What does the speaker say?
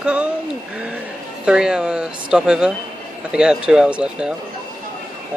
Kong! 3-hour stopover. I think I have 2 hours left now.